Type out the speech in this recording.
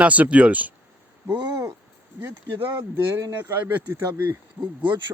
Nasip diyoruz. Bu gitgide değerini kaybetti tabii. Bu göç.